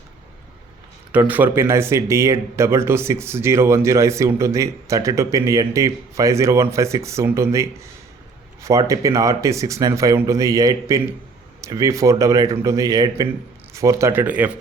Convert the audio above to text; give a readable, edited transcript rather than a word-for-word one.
24 pin IC DA226010 IC ఉంటుంది. 32 pin NT50156 ఉంటుంది. 40 pin RT695 ఉంటుంది. 8 pin V488 ఉంటుంది. 8 pin 432 F.